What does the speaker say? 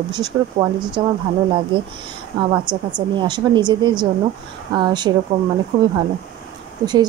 বিশেষ করে কোয়ালিটিটা আমার ভালো লাগে, বাচ্চা কাচ্চা নিয়ে আসে বা নিজেদের জন্য সেরকম মানে খুবই ভালো। তো সেই।